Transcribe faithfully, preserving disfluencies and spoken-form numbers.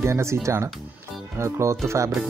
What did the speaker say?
തന്നെ സീറ്റാണ്. Cloth fabric.